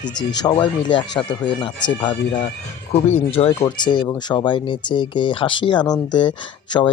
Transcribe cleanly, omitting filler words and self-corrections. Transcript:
সবাই মিলে একসাথে হয়ে নাচছে। ভাবিরা খুবই এনজয় করছে এবং সবাই নেচে গেয়ে হাসি আনন্দে সবাই।